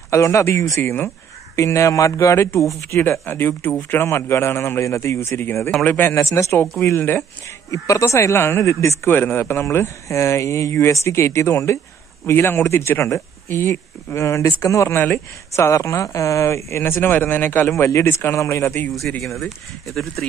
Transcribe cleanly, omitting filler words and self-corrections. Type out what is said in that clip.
അതുകൊണ്ട് അത് യൂസ് ചെയ്യുന്നു. പിന്നെ മഡ്ഗാർഡ് 250യുടെ ഡ്യൂക്ക് 250യുടെ മഡ്ഗാർഡാണ് നമ്മൾ ഇതിനകത്ത് യൂസ് ചെയ്തിരിക്കുന്നത്. നമ്മളിപ്പോൾ NSന്റെ സ്റ്റോക്ക് വീലിന്റെ ഇപ്പുറത്തെ സൈഡിലാണ് ഡിസ്ക് വരുന്നത്. അപ്പം നമ്മൾ ഈ USD കയറ്റിയത് കൊണ്ട് വീൽ അങ്ങോട്ട് തിരിച്ചിട്ടുണ്ട്. ഈ ഡിസ്ക് എന്ന് പറഞ്ഞാൽ സാധാരണ NSന് വരുന്നതിനേക്കാളും വലിയ ഡിസ്കാണ് നമ്മൾ ഇതിനകത്ത് യൂസ് ചെയ്തിരിക്കുന്നത്. ഇതൊരു 3.